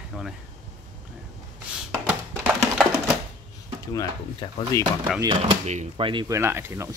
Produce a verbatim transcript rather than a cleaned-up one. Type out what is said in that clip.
Con này. Nói chung là cũng chả có gì quảng cáo nhiều, vì quay đi quay lại thì nó cũng